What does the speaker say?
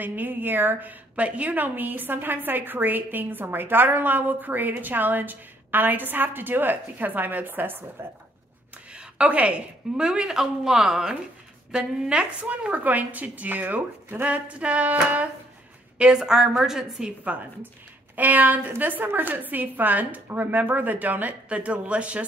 The new year, but you know me, sometimes I create things or my daughter-in-law will create a challenge and I just have to do it because I'm obsessed with it. Okay, moving along, the next one we're going to do is our emergency fund. And this emergency fund, remember the donut, the delicious